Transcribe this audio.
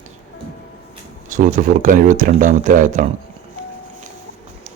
സൂറത്ത് ഫുർഖാൻ 72-ാമത്തെ ആയത്താണ്.